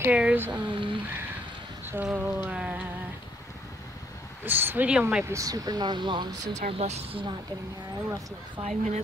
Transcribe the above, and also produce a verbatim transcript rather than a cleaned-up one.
Cares? Um, so, uh, this video might be super darn long since our bus is not getting there. I left like five minutes.